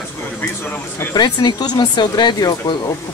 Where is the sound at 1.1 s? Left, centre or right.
Left.